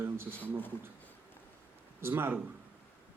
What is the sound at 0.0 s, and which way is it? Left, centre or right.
Speech, right.